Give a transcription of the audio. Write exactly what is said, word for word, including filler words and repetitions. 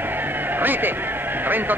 Rete, trentotto.